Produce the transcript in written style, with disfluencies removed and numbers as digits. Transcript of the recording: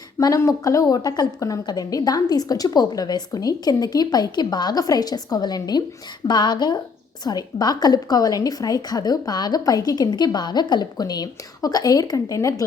మనం ముక్కలు ఓట కలుపుకున్నాం కదండి, దాన్ని తీసుకొచ్చి పోపులో వేసుకుని కిందకి పైకి బాగా ఫ్రై చేసుకోవాలండి. బాగా కలుపుకోవాలండి, ఫ్రై కాదు, బాగా పైకి కిందకి బాగా కలుపుకుని ఒక ఎయిర్ కంటైనర్.